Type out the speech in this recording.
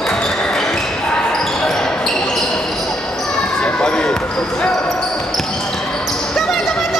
Давай, давай,